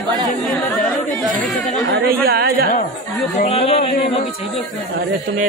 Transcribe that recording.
अरे ये आया जा। अरे तुम्हें।